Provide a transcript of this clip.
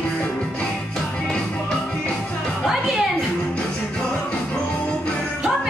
Again. Up.